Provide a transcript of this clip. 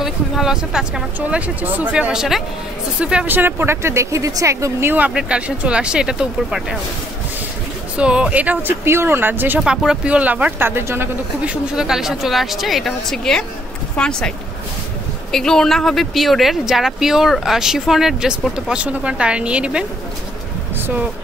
খুবই ভালো আছেন। তো আজকে আমরা চলে এসেছি সুফিয়া ফ্যাশনে। তো সুফিয়া ফ্যাশনের প্রোডাক্টটা দেখিয়ে দিচ্ছে, একদম new update collection চলে আসছে। এটা তো উপর পার্টে হবে। সো এটা হচ্ছে পিওর ওনার, যেসব আপুরা পিওর লাভার তাদের জন্য কিন্তু খুবই সুন্দর সুন্দর কালেকশন চলে আসছে। এটা হচ্ছে গিয়ে ফ্রন্ট সাইড। এগুলো ওড়না হবে পিওরের, যারা পিওর শিফনের ড্রেস পরতে পছন্দ করেন তারা নিয়ে নেবেন। সো।